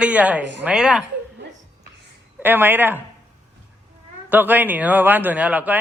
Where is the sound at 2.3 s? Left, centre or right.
Centre.